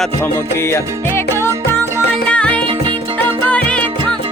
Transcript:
ধমকিয়া। এগো কমলায় নৃত্য করে।